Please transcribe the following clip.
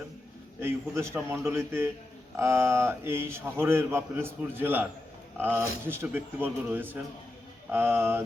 এই উপদেষ্টা মণ্ডলীতে এই শহরের বা পিরোজপুর জেলার বিশিষ্ট ব্যক্তিবর্গ রয়েছেন।